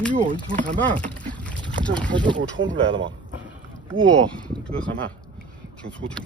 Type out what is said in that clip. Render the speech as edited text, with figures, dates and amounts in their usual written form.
呦，一条海鳗，这是排水口冲出来的吗？哇，这个海鳗挺粗挺。